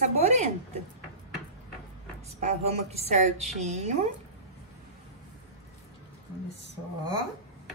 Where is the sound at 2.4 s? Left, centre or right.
Centre.